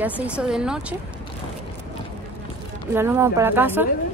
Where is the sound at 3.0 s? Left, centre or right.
Centre.